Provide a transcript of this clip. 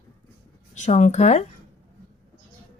সংখ্যার।